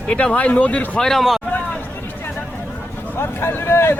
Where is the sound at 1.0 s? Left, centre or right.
Centre.